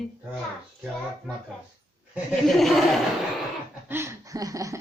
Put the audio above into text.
Taş, kağıt, makas.